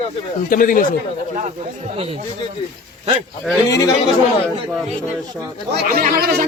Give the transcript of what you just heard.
কেমনে দিন এসো? হ্যাঁ, ইনি কারো কথা শোনো না। আমি আমার কথা।